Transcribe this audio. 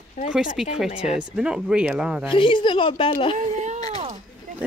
Crispy critters. They're not real, are they? These look like Bella. No, they are. They're